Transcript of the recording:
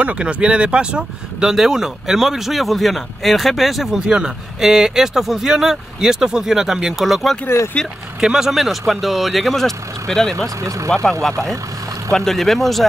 Bueno, que nos viene de paso, donde uno, el móvil suyo funciona, el GPS funciona, esto funciona y esto funciona también, con lo cual quiere decir que más o menos cuando lleguemos a... Espera, además, que es guapa, guapa, ¿eh? Cuando lleguemos